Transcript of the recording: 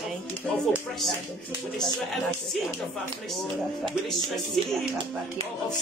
of oppression. We destroy every seed of affliction. We destroy seed of